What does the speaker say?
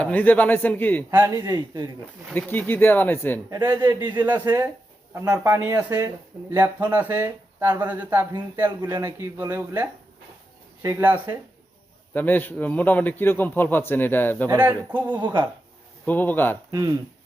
আপনি নিজে বানাইছেন কি? হ্যাঁ, নিজেই তৈরি করছি। এটা কি কি দিয়ে বানাইছেন? এটা এই যে ডিজেল আছে, আপনার পানি আছে, ল্যাপথন আছে, তারপরে যে তাফিং তেলগুলো না কি বলে ওগুলা, সেগুলা আছে। তা বেশ মোটামুটি কিরকম ফল পাচ্ছেন এটা ব্যবহার করে? এটা খুব উপকার। খুব উপকার। হুম।